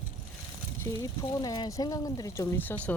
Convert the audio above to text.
이 부분에 생강근들이 좀 있어서.